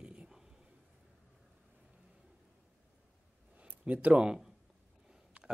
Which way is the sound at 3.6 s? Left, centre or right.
Right.